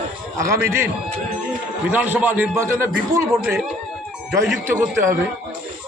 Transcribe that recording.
আগামী দিন বিধানসভা নির্বাচনে বিপুল ভোটে জয়যুক্ত করতে হবে।